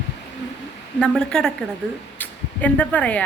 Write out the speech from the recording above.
നമ്മൾ കിടക്കണത് എന്താ പറയുക.